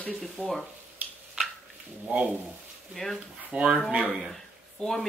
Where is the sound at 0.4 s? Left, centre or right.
Right.